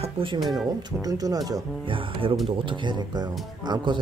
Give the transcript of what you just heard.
딱 보시면 엄청 뚠뚠하죠. 야, 여러분들 어떻게 해야 될까요? 암컷.